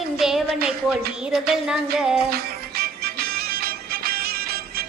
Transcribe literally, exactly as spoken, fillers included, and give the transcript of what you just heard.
தேவனை போல் வீரர்கள் நாங்க.